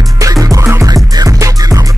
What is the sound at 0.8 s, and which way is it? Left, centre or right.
Music, right.